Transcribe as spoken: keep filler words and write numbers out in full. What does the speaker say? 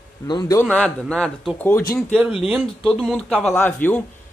Não deu nada, nada. Tocou o dia inteiro lindo, todo mundo que tava lá viu.